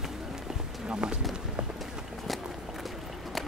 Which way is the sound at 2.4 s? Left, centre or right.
Centre.